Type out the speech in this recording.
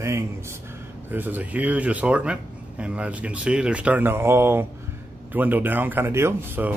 Things. This is a huge assortment, and as you can see, they're starting to all dwindle down kind of deal. So.